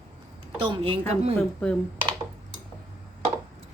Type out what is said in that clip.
ต้มเองกับมือ เปิม